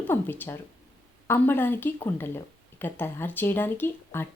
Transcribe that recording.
పంపించారు. అమ్మడానికి కుండలు, ఇక తయారు చేయడానికి.